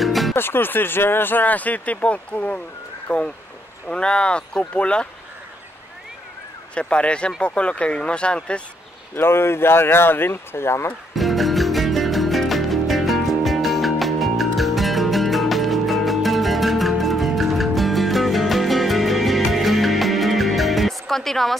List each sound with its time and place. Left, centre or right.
0.0 s music: centre
0.4 s speech: left; by 5.0 s centre
6.7 s speech: centre
9.1 s speech: left
11.1 s music: centre